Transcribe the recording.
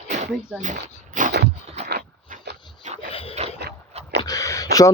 Şu an.